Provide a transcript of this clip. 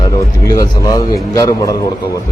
ನಾನು ಒಂದು ತಿಂಗಳಿಗೆ ಒಂದ್ಸಲ ಹೆಂಗಾರು ಮಾಡೋದು ನೋಡ್ಕೊಬರ್ತೀನಿ.